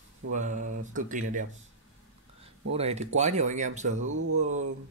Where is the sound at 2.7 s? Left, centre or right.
Centre.